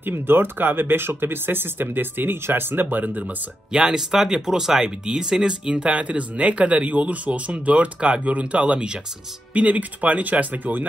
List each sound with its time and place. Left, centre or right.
0.0 s speech: right
3.7 s speech: centre
9.5 s speech: right